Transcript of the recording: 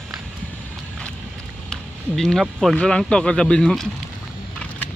บินครับฝนกำลังตกก็จะบินครับ